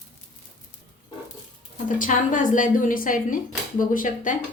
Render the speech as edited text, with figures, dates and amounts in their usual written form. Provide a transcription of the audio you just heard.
आता छान भाजलाय दोन्ही साईडने, बघू शकताय.